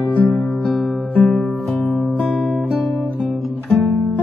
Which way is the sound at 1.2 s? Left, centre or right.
Centre.